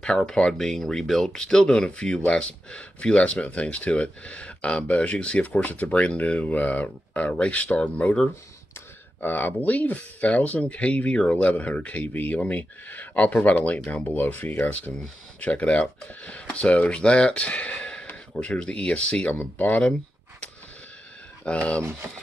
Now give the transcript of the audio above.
PowerPod being rebuilt. Still doing a few last minute things to it. But as you can see, of course, it's a brand new Racerstar motor. I believe 1000 kV or 1100 kV. I'll provide a link down below for you guys can check it out. So there's that. Of course, here's the ESC on the bottom.